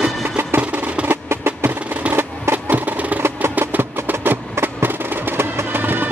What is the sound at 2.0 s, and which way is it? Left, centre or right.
Music, right.